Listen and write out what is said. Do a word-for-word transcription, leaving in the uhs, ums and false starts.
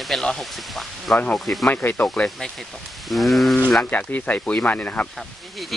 เป็นร้อยหกสิบกว่า ร้อยหกสิบไม่เคยตกเลย ไม่เคยตก อืมหลังจากที่ใส่ปุ๋ยมาเนี่ยนะครับ ครับวิธีที่